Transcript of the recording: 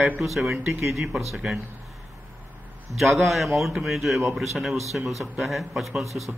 To 70 kg per second. ज़्यादा amount में जो एवापोरेशन है उससे मिल सकता है 55 से।